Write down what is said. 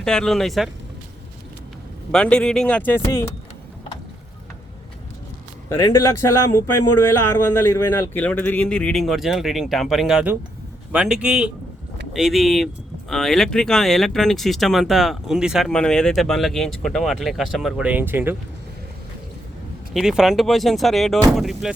టైర్లు ఉన్నాయి సార్. బండి రీడింగ్ వచ్చేసి 2,33,624 కిలోమీటర్ తిరిగింది. Reading original, reading tampering కాదు. బండికి ఇది ఎలక్ట్రానిక్ సిస్టమ్ అంతా ఉంది సార్. మనం ఏదైతే బండ్లకి వేయించుకుంటామో అట్లనే కస్టమర్ కూడా వేయించిండు. ఇది front position sir. ఏ డోర్ కూడా రీప్లేస్.